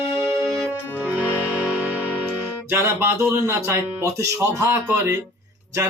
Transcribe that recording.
যারা বাঁদর নাচায় পথে সভা করে, যারা।